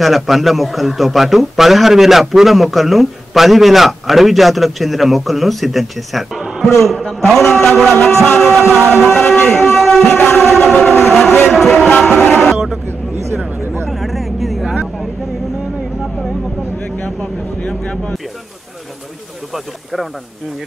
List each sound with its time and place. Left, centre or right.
0.0 s a man's voice: centre
9.0 s music: centre
10.6 s train: centre
11.4 s speech: centre
12.0 s music: centre
12.8 s vehicle: right
13.8 s vehicle: centre
16.7 s a sound: left
17.6 s speech: left
19.5 s a man's voice: centre